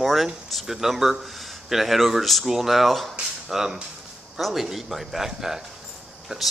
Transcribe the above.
Morning, it's a good number. Gonna head over to school now. Probably need my backpack. That's